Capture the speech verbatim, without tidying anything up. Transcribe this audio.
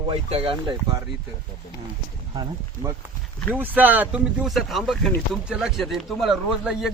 वैताग आणलाय फार इथं. हा ना. मग दिवसा तुम्ही दिवसा थांबत का नाही? तुमच्या लक्षात येईल तुम्हाला रोजला एक.